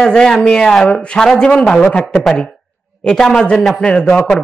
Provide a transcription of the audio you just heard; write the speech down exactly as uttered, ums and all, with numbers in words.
যায় আমি সারা জীবন ভালো থাকতে পারি, এটা আমার জন্য আপনারা দোয়া করবেন।